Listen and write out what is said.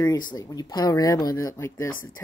Seriously, when you pile RAM on it like this, it